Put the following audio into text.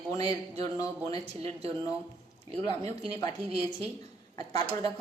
বোনের জন্য, বোনের ছেলের জন্য এগুলো আমিও কিনে পাঠিয়ে দিয়েছি। আর তারপরে দেখো।